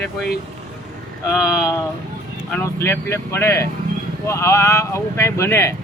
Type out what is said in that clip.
કોઈ આનો સ્લેબ બ્લેબ પડે તો આવું કંઈ બને.